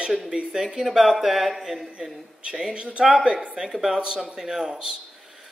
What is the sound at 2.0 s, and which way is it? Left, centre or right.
Speech, right.